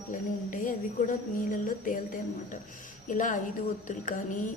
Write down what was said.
అని ఉంటాయి, అవి కూడా నీళ్ళల్లో తేలుతాయి అన్నమాట. ఇలా 5 ఒత్తులు కానీ.